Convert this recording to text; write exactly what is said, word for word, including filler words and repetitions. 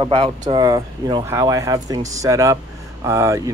About, uh, you know, how I have things set up. Uh, you